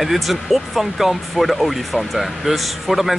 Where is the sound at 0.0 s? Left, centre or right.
Centre.